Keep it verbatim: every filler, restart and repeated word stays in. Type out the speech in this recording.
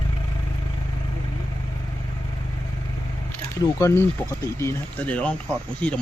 จากที่ดูก็นิ่งปกติดีนะครับ แต่เดี๋ยวลองถอดหัวฉีดออก